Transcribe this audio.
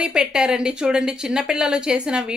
పెట్టారండి. చూడండి, చిన్నపిల్లలు చేసిన.